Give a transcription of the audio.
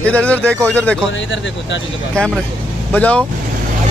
इधर इधर देखो, इधर देखो, इधर देखो चाचू के पास। कैमरे बजाओ।